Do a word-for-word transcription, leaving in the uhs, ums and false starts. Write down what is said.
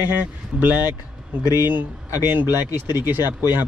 हैं। Black, green, again black, इस तरीके से आपको यहाँ।